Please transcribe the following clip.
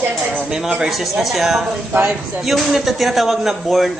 Oo, may mga verses na siya. 5, 7. Yung tinatawag na born.